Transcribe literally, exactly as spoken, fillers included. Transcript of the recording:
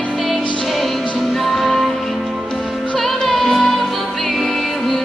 Things change and I will never be.